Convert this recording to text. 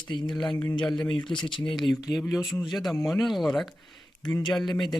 İşte indirilen güncelleme yükle seçeneğiyle yükleyebiliyorsunuz ya da manuel olarak güncelleme.